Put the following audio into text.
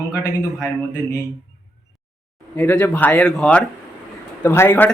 অহংকারটা কিন্তু ভাইয়ের মধ্যে নেই। এটা হচ্ছে ভাইয়ের ঘর। তো ভাইয়ের ঘরটা।